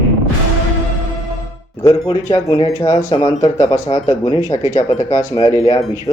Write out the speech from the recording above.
घरफोडीच्या गुन्ह्याच्या समांतर तपासात गुन्हे शाखेच्या पथकास मिळालेल्या.